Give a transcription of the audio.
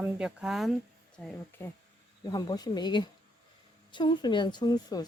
완벽한, 자, 이렇게 한번 보시면 이게 청수면 청수.